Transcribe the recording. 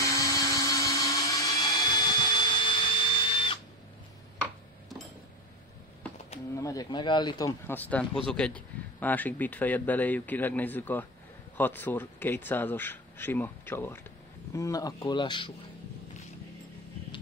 Na, megyek, megállítom, aztán hozok egy másik bitfejet beléjük ki, megnézzük a 6x200-as sima csavart. Na, akkor lássuk.